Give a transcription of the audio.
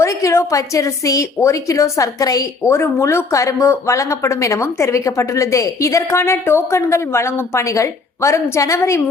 1 kilo பச்சரிசி, 1 kilo சர்க்கரை, ஒரு முழு கரும்பு வழங்கப்படும் எனவும் தெரிவிக்கப்பட்டுள்ளது. இதற்கான டோக்கன்கள் வழங்கும் பணிகள் வரும் ஜனவரி